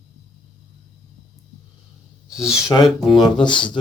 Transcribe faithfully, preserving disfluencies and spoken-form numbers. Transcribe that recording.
Siz şayet bunlardan sizde.